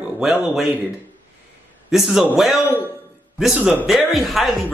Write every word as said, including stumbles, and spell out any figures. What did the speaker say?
Well awaited. This is a well, this was a very highly